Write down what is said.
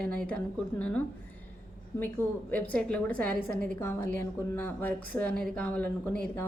అని అయితే అనుకుంటున్నాను. మీకు వెబ్సైట్లో కూడా శారీస్ అనేది కావాలి అనుకున్న, వర్క్స్ అనేది కావాలనుకున్న, ఏది.